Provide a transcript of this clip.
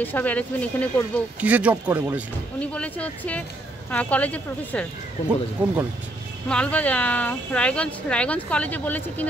সব অ্যারেঞ্জমেন্ট এখানে করব। কিসের জব করে বলেছিল? উনি বলেছে হচ্ছে কলেজের প্রফেসর। কোন কলেজ? কোন কলেজ? মালবা রায়গঞ্জ কলেজে বলেছে কিনা।